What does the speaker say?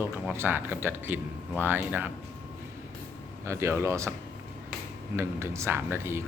ทำความสะอาดกำจัดกลิ่นไว้นะครับ แล้วเดี๋ยวรอสัก 1-3 นาที